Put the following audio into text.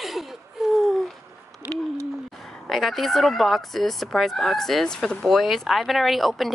I got these little boxes, surprise boxes for the boys. Ivan already opened